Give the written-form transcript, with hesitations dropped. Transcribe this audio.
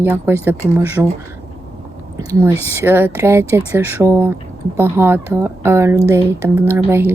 Якось допоможу. Ось третє, це що багато людей там в Норвегії.